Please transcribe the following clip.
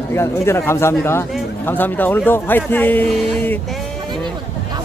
언제나 감사합니다. 감사합니다. 오늘도 화이팅! 네.